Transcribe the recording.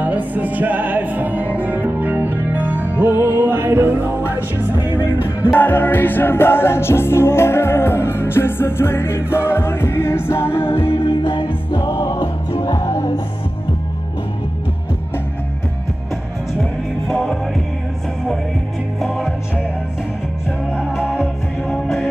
Alice's Drive. Oh, I don't know why she's leaving. Not a reason, but I just want her. Just a 24 years I'm living next door to Alice. 24 years of waiting for a chance to tell her how I feel.